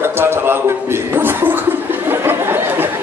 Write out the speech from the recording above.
Taata bagubbye.